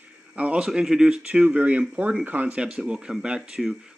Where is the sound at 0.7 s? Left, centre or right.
Centre.